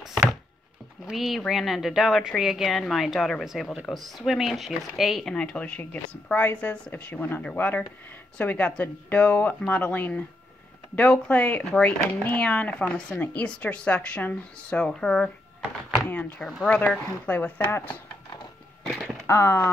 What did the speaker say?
We ran into Dollar Tree again. My daughter was able to go swimming. She is 8, and I told her she could get some prizes if she went underwater. So we got the Dough Modeling Dough Clay, Bright and Neon. I found this in the Easter section, so her and her brother can play with that.